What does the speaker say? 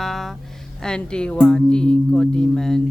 ဢၼ်ႇတေႇဝႃႇတိ ၵေႃးတိမၼ်ႇ